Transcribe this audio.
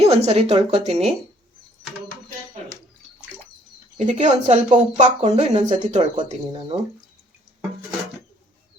ಒಂದ್ಸರಿ ತೊಳ್ಕೊತೀನಿ. ಇದಕ್ಕೆ ಒಂದು ಸ್ವಲ್ಪ ಉಪ್ಪು ಹಾಕ್ಕೊಂಡು ಇನ್ನೊಂದ್ಸತಿ ತೊಳ್ಕೊತೀನಿ ನಾನು.